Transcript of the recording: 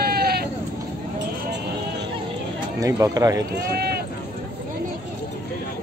नहीं, बकरा है तो।